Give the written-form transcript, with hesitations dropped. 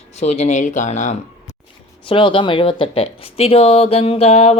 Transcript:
സൂചനയിൽ കാണാം. ശ്ലോകം 78. സ്ഥിരോ ഗംഗാ.